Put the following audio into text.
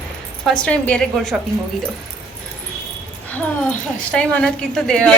First time ಬೇರೆ gold shopping ಹೋಗಿದ್ದು. First time ಅನ್ನೋದಕ್ಕಿಂತ.